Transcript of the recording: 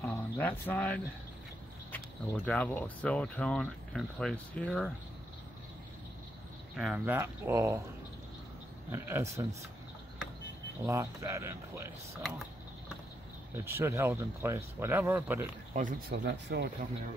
On that side, I will dabble of silicone in place here, and that will, in essence, lock that in place. So it should held in place, whatever, but it wasn't, so that silicone there.